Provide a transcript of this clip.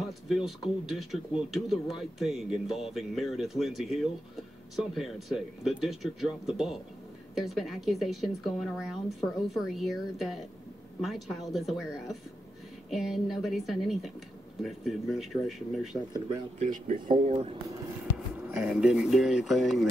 Pottsville School District will do the right thing involving Meredith Lindsey Hill. Some parents say the district dropped the ball. There's been accusations going around for over a year that my child is aware of, and nobody's done anything. And if the administration knew something about this before and didn't do anything,